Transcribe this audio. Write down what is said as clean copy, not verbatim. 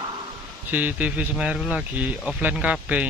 CCTV Semeru lagi offline KB.